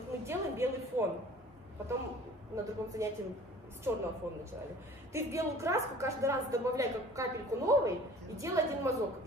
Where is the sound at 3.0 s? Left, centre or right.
Centre.